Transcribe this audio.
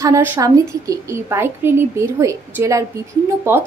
থানার সামনে থেকে এই বাইক র্যালি বের হয়ে জেলার বিভিন্ন পথ।